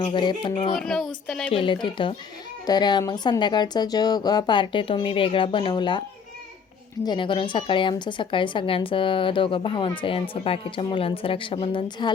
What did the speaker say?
वगैरे पण केलं तिथं. तर मग संध्याकाळचा जो पार्ट आहे तो मी वेगळा बनवला, जेणेकरून सकाळी आमचं सकाळी सगळ्यांचं, दोघं भावांचं, यांचं, बाकीच्या मुलांचं रक्षाबंधन झालं.